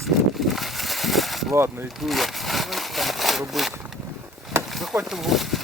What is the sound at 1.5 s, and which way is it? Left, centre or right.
Speech, right.